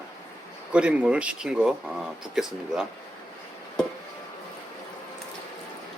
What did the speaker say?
끓인 물 식힌 거 붓겠습니다.